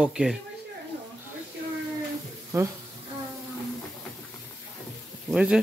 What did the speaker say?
Okay. Where's your, ano? Where's your, Huh? Where is it?